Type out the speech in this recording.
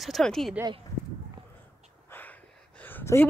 Turn T today. So he.